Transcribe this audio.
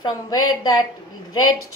From where that red